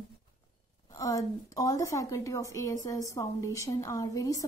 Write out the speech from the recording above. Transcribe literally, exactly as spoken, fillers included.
Uh, all the faculty of A S S Foundation are very